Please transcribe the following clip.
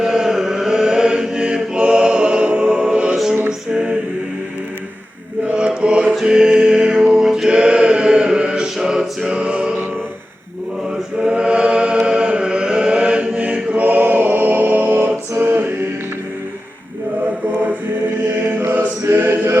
Блаженни плачущии, яко тии утешатся. Блаженни кротции, яко тии наследят